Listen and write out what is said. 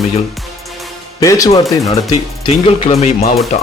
பேச்சுவார்த்தை நடத்தி திங்கட்கிழமை மாவட்ட